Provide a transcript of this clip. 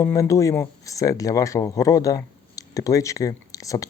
Рекомендуємо все для вашого города, теплички, садка.